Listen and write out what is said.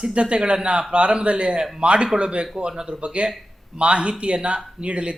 ಸಿದ್ಧತೆಗಳನ್ನು ಪ್ರಾರಂಭದಲ್ಲೇ ಮಾಡಿಕೊಳ್ಳಬೇಕು ಅನ್ನೋದ್ರ ಬಗ್ಗೆ ಮಾಹಿತಿಯನ್ನು ನೀಡಲಿದ್ದಾರೆ.